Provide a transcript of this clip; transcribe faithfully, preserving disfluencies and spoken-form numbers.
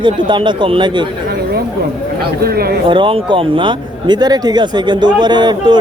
একটু দামটা কম নাকি? রং কম না, ভিতরে ঠিক আছে, কিন্তু উপরে একটু।